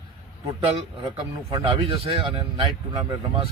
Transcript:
Total રકમનું fund આવી જશે અને નાઇટ ટુર્નામેન્ટ રમાશે.